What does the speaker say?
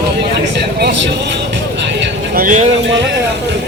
Ang yan ang malaki.